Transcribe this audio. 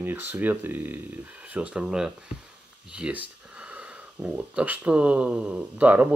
Них свет и все остальное есть. Вот. Так что, да, работа.